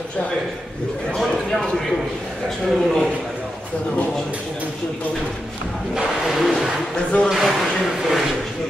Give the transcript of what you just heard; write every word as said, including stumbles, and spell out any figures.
Mezz'ora dopo.